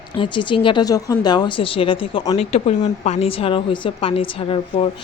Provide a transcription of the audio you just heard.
চিচিঙ্গাটা যখন দেওয়া হয়েছে সেটা থেকে অনেকটা পরিমাণ পানি ছাড়া হয়েছে। পানি ছাড়ার পর